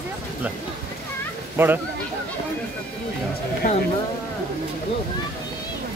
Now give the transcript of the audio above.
ल बडो।